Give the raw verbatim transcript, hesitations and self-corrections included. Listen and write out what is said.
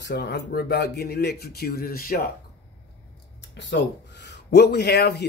So I don't have to worry about getting electrocuted or shocked. So what we have here.